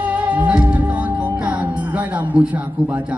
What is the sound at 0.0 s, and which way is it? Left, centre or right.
Music, centre.